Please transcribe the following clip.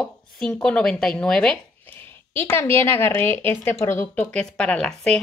$5.99. Y también agarré este producto que es para las cejas.